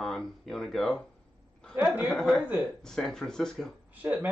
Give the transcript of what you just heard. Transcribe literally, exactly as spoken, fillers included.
You wanna go? Yeah, dude, where is it? San Francisco. Shit, man.